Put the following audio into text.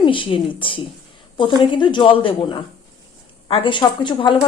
মিশিয়ে নিচ্ছি। প্রথমে কিন্তু জল দেব না, আগে সব কিছু ভালোভাবে।